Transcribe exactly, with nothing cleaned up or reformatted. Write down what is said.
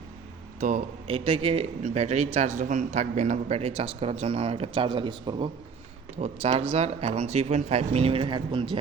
তো এটাকে battery charge যখন থাকবে না বা ব্যাটারি চার্জ করার জন্য আমরা একটা চার্জার ইউজ করব। তো চার্জার এবং three point five millimeter headphone.